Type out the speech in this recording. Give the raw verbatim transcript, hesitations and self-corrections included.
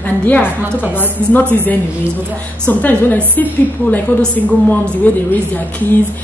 And yeah, I talk about it's not easy anyways, but sometimes when I see people like all those single moms, the way they raise their kids.